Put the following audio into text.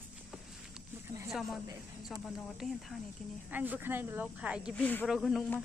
Champanagar tei thani tini. Ani bwkhanai lok kha, agi bini borok nukma.